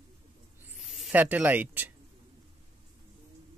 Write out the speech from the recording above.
Satellite.